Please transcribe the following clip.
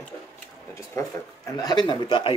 They're just perfect. And having them with that